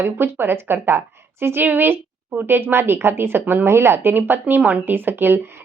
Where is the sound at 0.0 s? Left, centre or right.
Right.